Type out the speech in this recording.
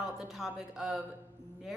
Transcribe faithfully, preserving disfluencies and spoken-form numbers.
The topic of